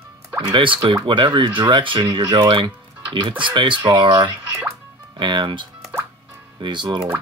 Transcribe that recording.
And basically, whatever your direction you're going, you hit the space bar, and these little